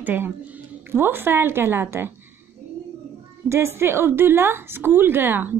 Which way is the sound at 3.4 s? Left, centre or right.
Right.